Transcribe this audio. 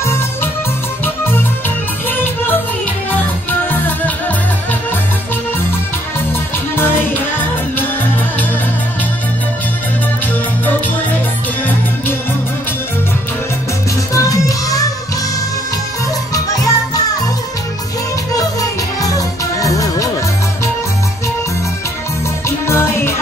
Y no me llama, no llama, como extraño. No llama, no llama, y no me llama. Tiene buena voz. No.